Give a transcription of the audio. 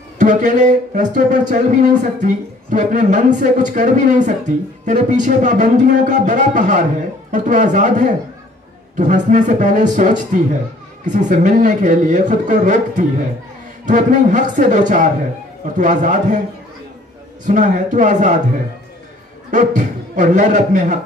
तू अकेले रस्तों पर चल भी नहीं सकती, तू अपने मन से कुछ कर भी नहीं सकती, तेरे पीछे पाबंदियों का बड़ा पहाड़ है और तू आज़ाद है। तू हंसने से पहले सोचती है, किसी से मिलने के लिए खुद को रोकती है। तू अपने ही हक से दो चार है और तू आज़ाद है। सुना है तू आज़ाद है। उठ और लड़ अपने हक।